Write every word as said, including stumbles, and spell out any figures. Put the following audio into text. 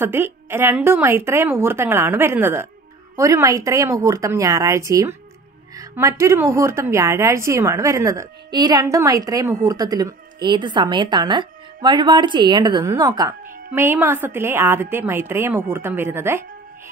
മാസത്തിൽ രണ്ടു മൈത്രേയ മുഹൂർത്തങ്ങളാണ് വരുന്നത്. ഒരു മൈത്രേയ മുഹൂർത്തം ഞായറാഴ്ചയും മറ്റൊരു മുഹൂർത്തം വ്യാഴാഴ്ചയുമാണ് വരുന്നത്. ഈ രണ്ട് മൈത്രേയ മുഹൂർത്തത്തിലും ഏത് സമയത്താണ് വഴിപാട് ചെയ്യേണ്ടതെന്ന് നോക്കാം. മെയ് മാസത്തിലെ ആദ്യത്തെ മൈത്രേയ മുഹൂർത്തം വരുന്നത്